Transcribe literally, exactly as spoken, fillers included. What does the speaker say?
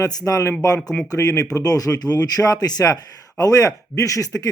Національним банком України, продовжують вилучатися. Але більшість таких